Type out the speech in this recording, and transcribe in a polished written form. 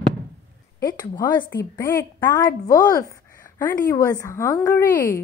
It was the big bad wolf, and he was hungry.